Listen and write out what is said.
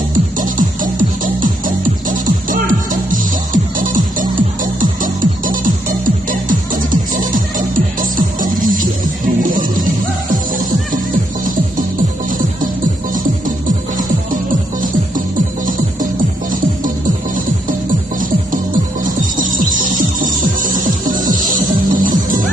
(no speech)